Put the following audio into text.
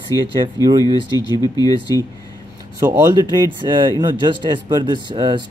CHF, Euro USD, GBPUSD. So all the trades, just as per this